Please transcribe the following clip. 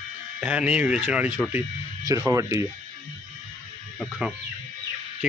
ایہہ نہیں ویچن والی چھوٹی، صرف وڈی آ۔ اکھاں۔